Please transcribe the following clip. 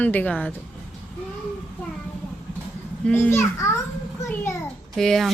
ఉంది కాదు. ఏ.